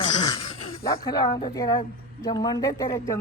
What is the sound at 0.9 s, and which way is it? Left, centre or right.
A woman's voice, centre.